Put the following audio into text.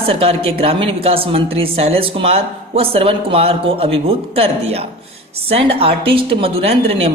सरकार के ग्रामीण विकास मंत्री शैलेश कुमार व श्रवण कुमार को अभिभूत कर दिया। सैंड आर्टिस्ट मधुरेंद्र ने